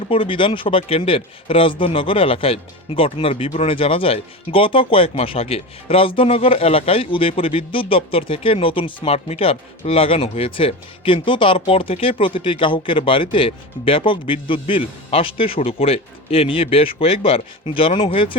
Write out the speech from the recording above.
বিধানসভা কেন্দ্রের রাজধরনগর এলাকায়। ঘটনার বিবরণে জানা যায়, গত কয়েক মাস আগে রাজধরনগর এলাকায় উদয়পুর বিদ্যুৎ দপ্তর থেকে নতুন স্মার্ট মিটার লাগানো হয়েছে, কিন্তু তারপর থেকে প্রতিটি গ্রাহকের বাড়িতে ব্যাপক বিদ্যুৎ বিল আসতে শুরু করে। এ নিয়ে বেশ কয়েকবার জানানো হয়েছে।